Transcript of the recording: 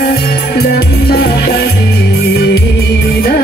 لما حنينا.